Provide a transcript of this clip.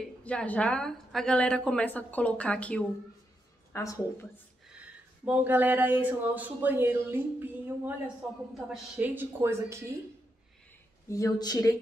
Já já a galera começa a colocar aqui as roupas. Bom, galera, esse é o nosso banheiro limpinho. Olha só como tava cheio de coisa aqui. E eu tirei.